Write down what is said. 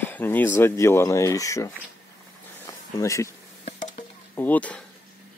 Не заделанная еще. Значит, вот.